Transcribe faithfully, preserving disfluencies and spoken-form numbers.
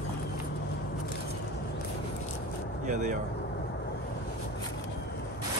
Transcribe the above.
Yeah, they are.